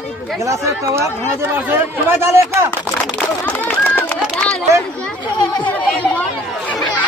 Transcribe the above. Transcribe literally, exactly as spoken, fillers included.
গ্লাসের কাবাব ভাঙাতে পারছে। সবাই তাহলে একটা।